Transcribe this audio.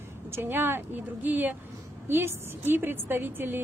и Чаня, и другие. Есть и представители